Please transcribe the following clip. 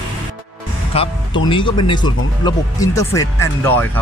ครับ ตรงนี้ก็เป็นในส่วนของระบบ interface Android ครับ